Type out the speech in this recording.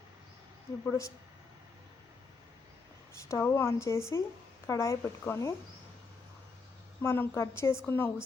ఇప్పుడు stove on చేసి కడాయి పెట్టుకొని మనం కట్ చేసుకున్న.